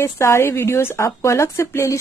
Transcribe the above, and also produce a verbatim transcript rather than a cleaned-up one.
सारे वीडियोस आपको अलग से प्लेलिस्ट।